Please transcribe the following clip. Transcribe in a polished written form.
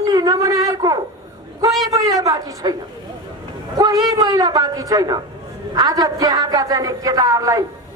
नबनाएको कोही महिला बाँकी छैन, कोही महिला बाँकी छैन। आज त्यहाँका चाहिँ केटाहरूलाई।